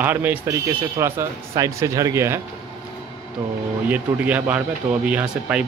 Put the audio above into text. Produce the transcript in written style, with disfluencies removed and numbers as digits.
बाहर में इस तरीके से थोड़ा सा साइड से झड़ गया है, तो ये टूट गया है बाहर में। तो अभी यहाँ से पाइप।